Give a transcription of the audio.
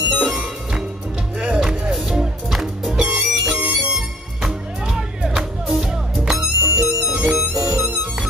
Yeah, yeah.